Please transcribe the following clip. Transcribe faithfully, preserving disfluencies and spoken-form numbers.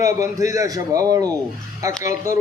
બંધ થઈ જાય સભાવાળું. આ કળતર.